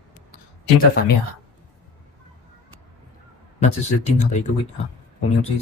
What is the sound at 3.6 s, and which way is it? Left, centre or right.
Speech, centre.